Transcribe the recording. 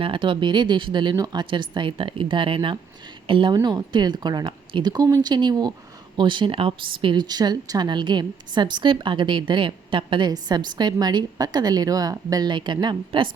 ಅಥವಾ ಬೇರೆ ದೇಶದಲ್ಲಿನೂ ಆಚರಿಸ್ತಾ ಇದ್ದಾರೇನಾ, ಎಲ್ಲವನ್ನೂ ತಿಳಿದುಕೊಳ್ಳೋಣ. ಇದಕ್ಕೂ ಮುಂಚೆ ನೀವು ocean of spiritual ಚಾನಲ್ಗೆ ಸಬ್ಸ್ಕ್ರೈಬ್ ಆಗದೇ ಇದ್ದರೆ ತಪ್ಪದೆ ಸಬ್ಸ್ಕ್ರೈಬ್ ಮಾಡಿ, ಪಕ್ಕದಲ್ಲಿರುವ ಬೆಲ್ಲೈಕನ್ನ ಪ್ರೆಸ್.